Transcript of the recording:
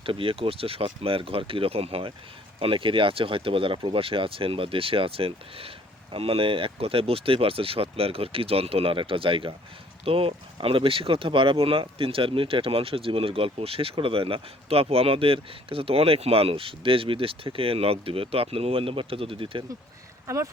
একটা বিয়ে করছে, সৎ মায়ের ঘর কীরকম হয় অনেকেরই আছে হয়তো বা যারা প্রবাসে আছেন বা দেশে আছেন, মানে এক কথায় বুঝতেই পারছেন সৎ মায়ের ঘর কী যন্ত্রণার একটা জায়গা। তো আমরা বেশি কথা বাড়াবো না, 3-4 মিনিটে একটা মানুষের জীবনের গল্প শেষ করা যায় না। তো আপু, আমাদের কাছে তো অনেক মানুষ দেশ বিদেশ থেকে নক দিবে, তো আপনার মোবাইল নাম্বারটা যদি দিতেন। আমার।